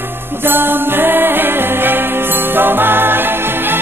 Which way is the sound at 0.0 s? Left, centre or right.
Right.